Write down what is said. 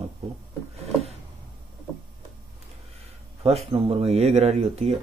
आपको। First number में ये गिरारी होती है।